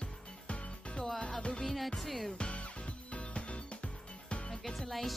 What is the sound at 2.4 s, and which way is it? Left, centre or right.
Music, left.